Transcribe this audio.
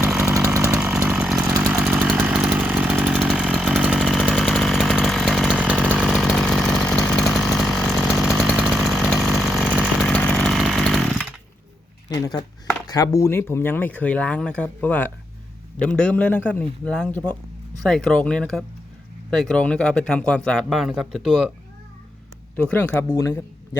นี่นะครับคาบูนี้ผมยังไม่เคยล้างนะครับ เพราะว่า เดิมๆเลยนะครับนี่ล้างเฉพาะไส้กรองนี้นะครับ ไส้กรองนี้ก็เอาไปทำความสะอาดบ้างนะครับ แต่ตัวเครื่องคาบูนะครับ